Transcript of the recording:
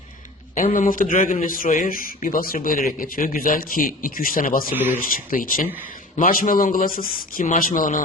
Emblem of the Dragon Destroyer bir Buster Blader ekletiyor. Güzel ki 2-3 tane Buster Blader çıktığı için. Marshmallow Glasses ki Marshmallow'a.